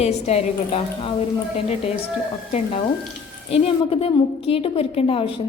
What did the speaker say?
ടേസ്റ്റായിരിക്കും കേട്ടോ. ആ ഒരു മുട്ടേന്റെ ടേസ്റ്റ് ഒക്കെ ഉണ്ടാവും. ഇനി നമുക്കിത് മുക്കിയിട്ട് പൊരിക്കേണ്ട ആവശ്യം.